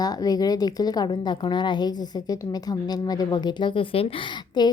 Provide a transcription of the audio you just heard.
वेगळे देखील काढून दाखवणार आहे, जसं की तुम्ही थंबनेलमध्ये बघितलंच असेल ते.